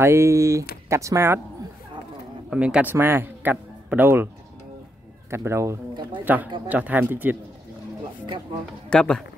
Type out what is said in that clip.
ហើយកាត់ស្មាអត់? អត់មានកាត់ស្មាកាត់បដូលកាត់បដូលចោះចោះថែមតិចទៀត កឹប។